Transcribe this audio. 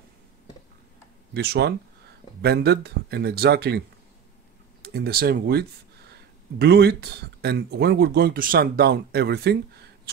This one, bended and exactly in the same width. Glue it, and when we're going to sand down everything, it's